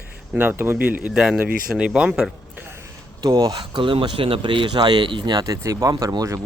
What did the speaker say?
На автомобіль іде навішаний бампер, то коли машина приїжджає і зняти цей бампер, може.